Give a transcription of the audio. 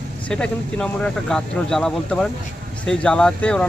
সেটা কিন্তু তৃণমূলের একটা গাত্র জ্বালা বলতে পারেন। সেই জ্বালাতে ওরা।